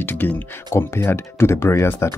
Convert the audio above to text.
Gain compared to the broilers that